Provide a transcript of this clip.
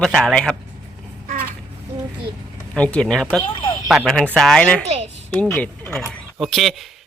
ภาษาอะไรครับ อ่ะอังกฤษ อังกฤษนะครับ ก็ปัดมาทางซ้ายนะ English English โอเค